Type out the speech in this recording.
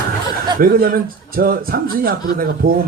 왜 그러냐면 저 삼순이 앞으로 내가 보험.